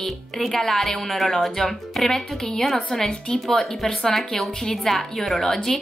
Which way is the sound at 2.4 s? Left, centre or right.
Centre.